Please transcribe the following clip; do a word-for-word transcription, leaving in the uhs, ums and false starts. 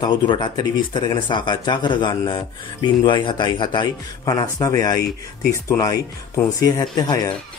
තවදුරටත් වැඩි විස්තර ගැන සාකච්ඡා කරගන්න බිංදුවයි හතයි හතයි පනස් නවයයි තිස් තුනයි තුන්සිය හැත්තෑ හය.